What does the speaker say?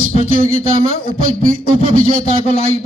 प्रतियोगितामा उपविजेताको लागि।